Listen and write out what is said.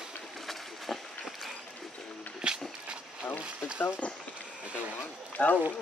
ទៅទៅទៅ។